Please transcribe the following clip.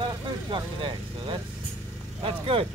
Got a food truck today, so that's good.